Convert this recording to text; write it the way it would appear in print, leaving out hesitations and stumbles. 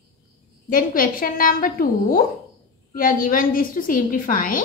Then question number 2, we are given this to simplify.